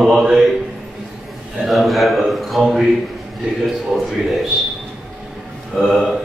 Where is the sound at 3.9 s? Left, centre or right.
Centre.